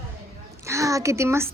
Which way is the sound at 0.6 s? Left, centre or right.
Centre.